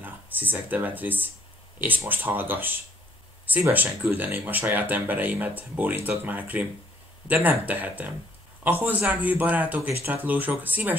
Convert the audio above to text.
Sziszegte Ventris. És most hallgass. Szívesen küldeném a saját embereimet, bólintott Markrim, de nem tehetem. A hozzám hű barátok és csatlósok szívesen.